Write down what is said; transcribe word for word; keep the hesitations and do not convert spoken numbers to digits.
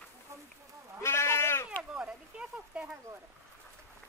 O caminho chega lá. Isso é de quem agora? De quem é essas terras agora?